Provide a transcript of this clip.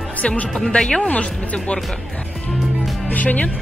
Всем уже поднадоела, может быть, уборка? Еще нет?